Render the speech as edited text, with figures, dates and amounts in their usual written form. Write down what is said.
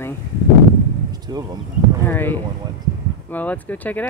There's two of them. I don't know where the other one went. Well, let's go check it out.